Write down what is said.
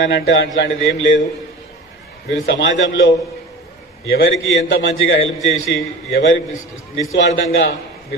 అంటే అట్లాంటిది ఏం లేదు. మీరు సమాజంలో ఎవరికి ఎంత మంచిగా హెల్ప్ చేసి, ఎవరి నిస్వార్థంగా మీరు.